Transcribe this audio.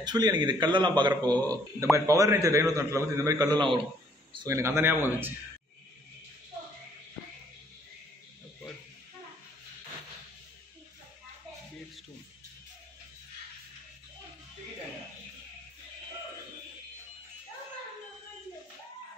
Actually எனக்கு இந்த கல்லெல்லாம் பார்க்குறப்போ இந்த மாதிரி power ranger dino தண்டரில் வந்து இந்த மாதிரி கல்லெல்லாம் வரும். ஸோ எனக்கு அந்த ஞாபகம் வந்துச்சு. ஸ்டோன்.